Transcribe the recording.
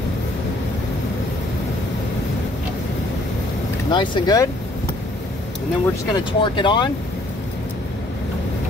Nice and good. And then we're just gonna torque it on.